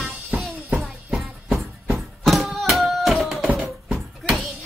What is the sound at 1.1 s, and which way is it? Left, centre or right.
Music, centre.